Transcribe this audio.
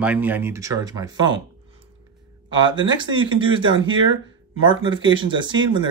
Remind me I need to charge my phone. The next thing you can do is down here, mark notifications as seen when they're